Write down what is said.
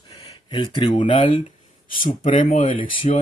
El Tribunal Supremo de Elecciones.